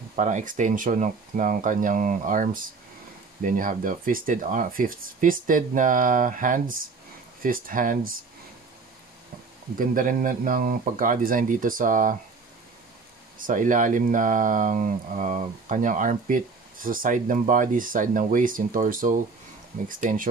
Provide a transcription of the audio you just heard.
Parang extension ng kanyang arms. Then you have the fisted na hands, fist hands. Ganda rin ng pagkaka-design dito sa ilalim ng kanyang armpit, sa side ng body, sa side ng waist, yung torso, may extension.